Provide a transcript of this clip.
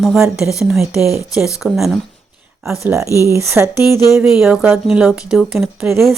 అమ్మవారి దర్శనం అయితే చేసుకున్నాను. అసలు ఈ సతీదేవి యోగాగ్నిలోకి దూకిన ప్రదేశం.